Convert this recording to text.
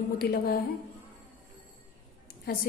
मोती लगाया है ऐसे।